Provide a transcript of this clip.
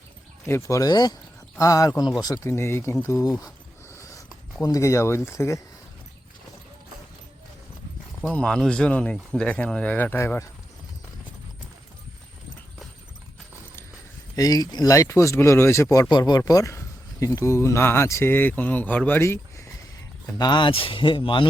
এরপরে আর কোনো বসতি নেই, কিন্তু কোন দিকে যাবো? এদিক থেকে কোনো মানুষজনও নেই। দেখেন ওই জায়গাটা। এবার এই লাইট পোস্টগুলো রয়েছে পরপর পরপর, কিন্তু না আছে কোনো ঘরবাড়ি, না আছে মানুষ।